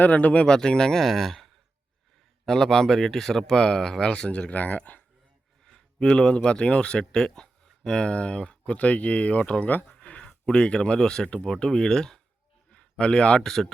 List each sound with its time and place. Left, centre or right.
0.0 s speech: left
0.4 s speech: centre; by 5.0 s left
5.6 s a sound: centre
6.1 s speech: centre
12.7 s a sound: left
13.4 s speech: centre